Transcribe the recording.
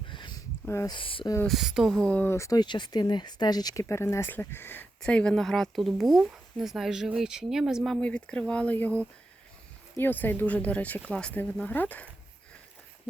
З тої частини стежечки перенесли. Цей виноград тут був, не знаю, живий чи ні, ми з мамою відкривали його. І оцей дуже, до речі, класний виноград.